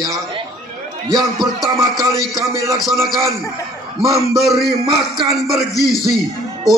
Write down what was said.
Yang pertama kali kami laksanakan memberi makan bergizi.